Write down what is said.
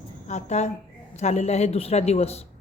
आता झालेला आहे दुसरा दिवस.